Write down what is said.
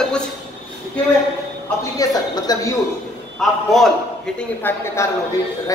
कुछ लिखे हुए एप्लीकेशन मतलब use of ball heating effect के कारण होगी।